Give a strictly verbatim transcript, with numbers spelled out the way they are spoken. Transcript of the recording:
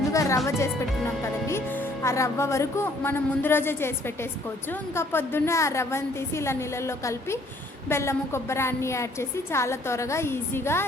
ముందుగా రవ్వ చేసి పెట్టుకున్నాం కదండి, ఆ రవ్వ వరకు మనం ముందు రోజే చేసి పెట్టేసుకోవచ్చు. ఇంకా పొద్దున్నే ఆ రవ్వని తీసి ఇలా నీళ్ళల్లో కలిపి బెల్లము, కొబ్బరి అన్నీ యాడ్ చేసి చాలా త్వరగా ఈజీగా.